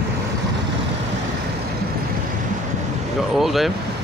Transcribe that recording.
You got all them.